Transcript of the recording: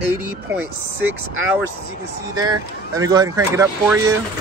80.6 hours, as you can see there. Let me go ahead and crank it up for you.